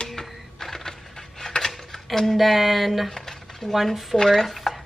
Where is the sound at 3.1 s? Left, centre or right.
Centre.